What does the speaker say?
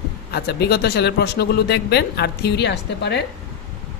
আচ্ছা, বিগত সালের প্রশ্নগুলো দেখবেন, আর থিওরি আসতে পারে।